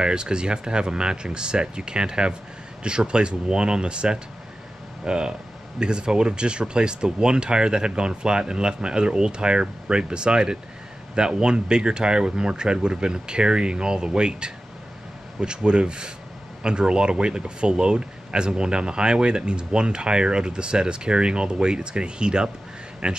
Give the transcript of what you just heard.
Tires, because you have to have a matching set. You can't have just replace one on the set. Because if I would have just replaced the one tire that had gone flat and left my other old tire right beside it, that one bigger tire with more tread would have been carrying all the weight, which would have, under a lot of weight, like a full load, as I'm going down the highway, that means one tire out of the set is carrying all the weight. It's going to heat up and